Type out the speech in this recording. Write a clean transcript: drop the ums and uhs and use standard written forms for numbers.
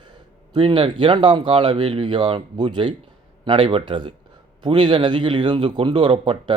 பின்னர் இரண்டாம் கால வேள்வி பூஜை நடைபெற்றது. புனித நதியில் இருந்து கொண்டு வரப்பட்ட